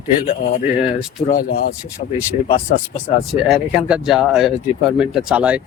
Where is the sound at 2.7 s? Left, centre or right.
Left.